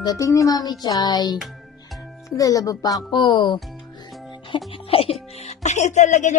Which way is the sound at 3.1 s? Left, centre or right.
Left.